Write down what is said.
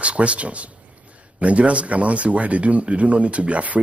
Questions. Nigerians can now see why they do not need to be afraid.